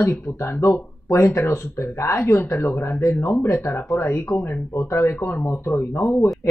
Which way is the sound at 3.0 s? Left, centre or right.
Left.